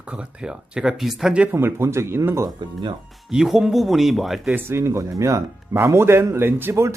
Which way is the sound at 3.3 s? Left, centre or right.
Centre.